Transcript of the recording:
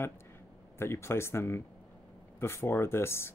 that you place them before this